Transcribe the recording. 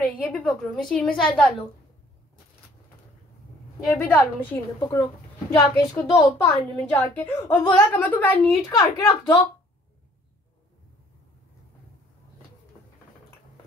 ये भी पकड़ो, मशीन में शायद डालो, ये भी डालो मशीन में, पकड़ो जाके इसको दो पानी में जाके, और बोला कि मैं तुम्हें नीट करके रख दो।